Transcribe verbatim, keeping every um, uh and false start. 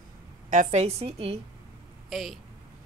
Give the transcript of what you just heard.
F A C E. A.